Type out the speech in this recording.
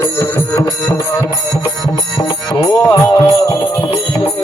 तो.